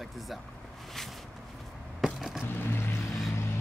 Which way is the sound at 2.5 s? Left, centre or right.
Left.